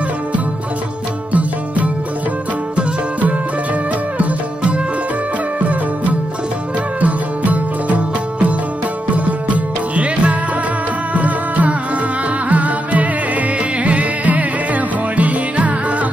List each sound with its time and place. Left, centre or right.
2.7 s music: right
5.6 s music: right
9.1 s music: right